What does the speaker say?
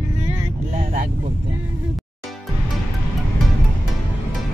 अल्लाह राग बोलते हैं।